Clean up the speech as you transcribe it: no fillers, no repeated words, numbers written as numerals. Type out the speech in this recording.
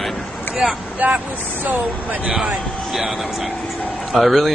Yeah, that was so much fun. Yeah, that was out of control. I really